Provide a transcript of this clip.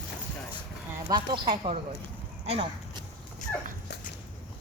হ্যাঁ, ভাতও খায় খরগোশ। এই নাও।